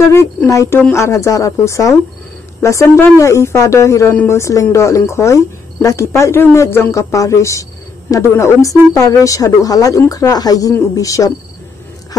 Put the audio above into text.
Tarik Naitung 2024 Lasendran ya i Father Hieronymus Lengdo Lengkhoi daki pai reumet jong ka parish nadu na umsning parish hadu halat umkhra haying u bishop.